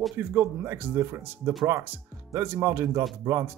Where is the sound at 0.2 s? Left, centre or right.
Right.